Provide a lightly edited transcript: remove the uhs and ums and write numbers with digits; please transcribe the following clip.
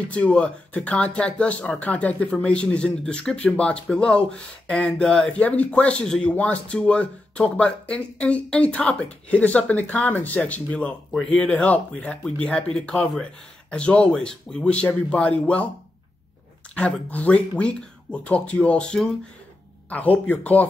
To contact us. Our contact information is in the description box below. And if you have any questions or you want us to talk about any topic, hit us up in the comment section below. We're here to help. We'd be happy to cover it. As always, we wish everybody well. Have a great week. We'll talk to you all soon. I hope your coffee